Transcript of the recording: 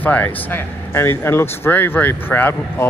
Face, and looks very, very proud.